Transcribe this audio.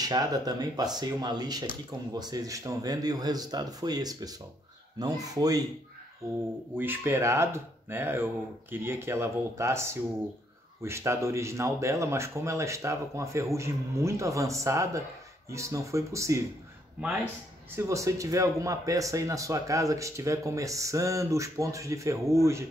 Lixada também, passei uma lixa aqui como vocês estão vendo e o resultado foi esse, pessoal. Não foi o esperado, né? Eu queria que ela voltasse o estado original dela, mas como ela estava com a ferrugem muito avançada, isso não foi possível. Mas se você tiver alguma peça aí na sua casa que estiver começando os pontos de ferrugem,